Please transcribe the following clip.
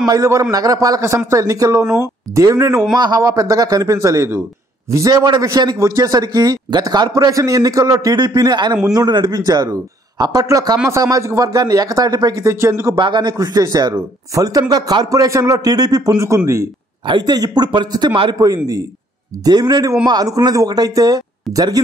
మైలవరం నగరపాలక సంస్థ ఎన్నికల్లోనూ దేవినేని ఉమా హవా పెద్దగా కనిపించలేదు. విజయవాడ విషయానికి వచ్చేసరికి గత కార్పొరేషన్ ఎన్నికల్లో టీడీపీని ఆయన ముందుండి నడిపించారు. అప్పట్లో కమ్మ సామాజిక వర్గాన్ని ఏకతాటిపైకి తెచ్చేందుకు బాగానే కృషి చేశారు. ఫలితంగా కార్పొరేషన్లో టీడీపీ పుంజుకుంది. అయితే ఇప్పుడు పరిస్థితి మారిపోయింది. దేవినేని ఉమా అనుకున్నది ఒకటైతే జరిగింది.